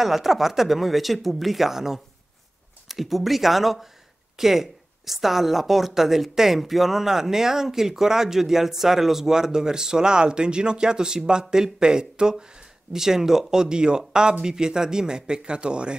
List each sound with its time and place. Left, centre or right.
0.0 s speech: centre